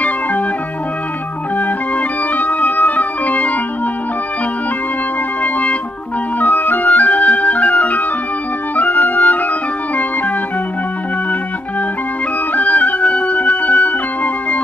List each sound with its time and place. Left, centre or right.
1.6 s organ: left
5.4 s music: left
12.5 s music: left